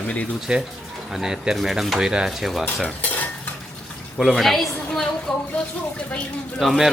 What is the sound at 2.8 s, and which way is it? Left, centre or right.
Cutlery, left.